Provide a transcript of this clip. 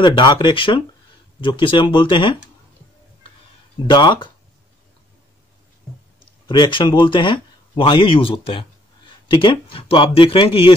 Dark reaction, जो किसे हम बोलते हैं डार्क रिएक्शन बोलते हैं, वहां ये यूज होते हैं। ठीक है, तो आप देख रहे हैं कि ये